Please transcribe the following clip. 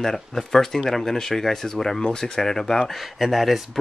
The first thing that I'm going to show you guys is what I'm most excited about, and that is